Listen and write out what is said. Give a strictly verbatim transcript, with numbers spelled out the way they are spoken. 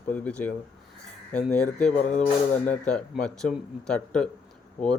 പതിപ്പിച്ചേക്കുന്നത്. ഞാൻ നേരത്തെ പറഞ്ഞതുപോലെ തന്നെ മച്ചും തട്ട്. ഓരോ.